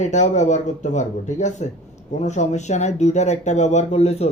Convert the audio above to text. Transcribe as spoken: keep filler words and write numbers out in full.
এটাও ব্যবহার করতে পারবো, ঠিক আছে, কোনো সমস্যা নাই, দুইটার একটা ব্যবহার করলে চলবে।